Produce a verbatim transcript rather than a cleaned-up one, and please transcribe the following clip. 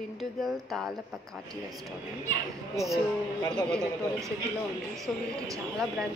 Dindigul తాలపకాటి restaurant. So ఇది electronic సిటీలో ఉంది. సో వీళ్ళకి చాలా బ్రాంచ్.